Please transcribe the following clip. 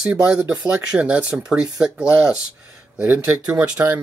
See by the deflection, that's some pretty thick glass. They didn't take too much time.